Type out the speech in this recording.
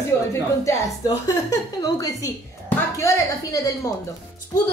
Per il contesto. Comunque sì, a che ora è la fine del mondo? Sputo.